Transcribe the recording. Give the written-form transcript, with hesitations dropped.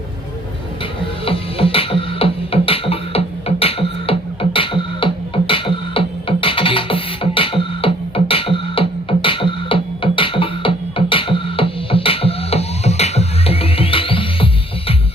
(no speech)